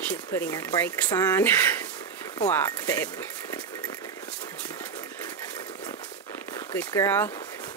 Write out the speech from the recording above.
She's putting her brakes on. Walk, babe. Good girl.